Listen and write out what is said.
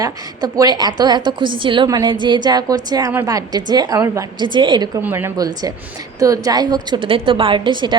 তো পরে এত এত খুশি ছিল, মানে যে যা করছে আমার বার্থডে যে, আমার বার্থডে যে, এরকম মানে বলছে। তো যাই হোক, ছোটোদের তো বার্থডে সেটা।